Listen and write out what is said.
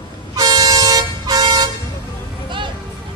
(no speech)